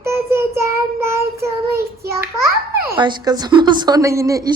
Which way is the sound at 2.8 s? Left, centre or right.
Centre.